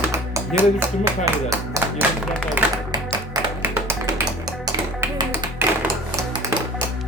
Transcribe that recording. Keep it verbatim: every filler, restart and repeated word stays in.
Yere düştü mü kaybedersiniz. Yere düşen kaybeder.